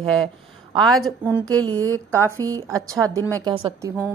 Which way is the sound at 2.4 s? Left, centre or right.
Centre.